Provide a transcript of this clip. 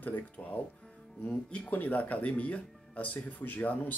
Intelectual, um ícone da academia, a se refugiar num